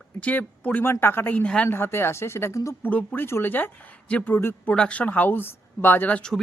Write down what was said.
যে পরিমাণ টাকাটা ইন হ্যান্ড হাতে আসে সেটা কিন্তু পুরোপুরি চলে যায় যে প্রোডাকশন হাউস বা যারা ছবি।